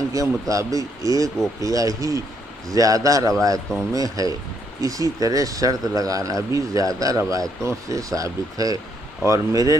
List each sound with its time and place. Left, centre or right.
0.1 s speech: right